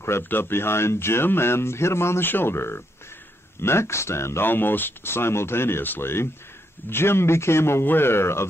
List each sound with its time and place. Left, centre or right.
0.0 s speech: left
4.5 s speech: left